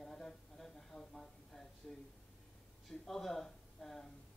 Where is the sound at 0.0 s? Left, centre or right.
Centre.